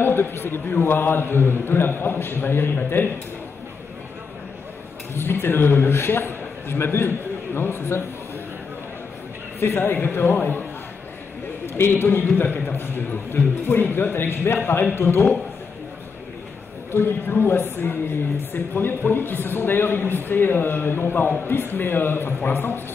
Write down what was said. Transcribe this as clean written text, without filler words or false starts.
Depuis ses débuts au haras de la Croix, donc chez Valérie Vatel. 18, c'est le Cher, si je m'abuse, non, c'est ça? C'est ça, exactement. Et Tony Blue, qui est un fils de Polyglotte, avec Hubert Parel Toto. Tony Blue a ses premiers produits qui se sont d'ailleurs illustrés, non pas en piste, mais enfin pour l'instant,